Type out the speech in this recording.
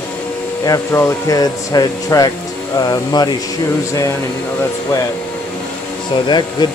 After all the kids had tracked muddy shoes in, and you know that's wet. So that good.